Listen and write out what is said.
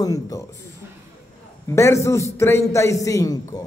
Puntos versus 35.